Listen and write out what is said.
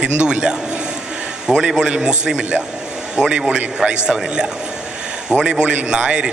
ഹിന്ദുവില്ല, വോളിബോളിൽ മുസ്ലിമില്ല, വോളിബോളിൽ ക്രൈസ്തവനില്ല, വോളിബോളിൽ നായരില്ല.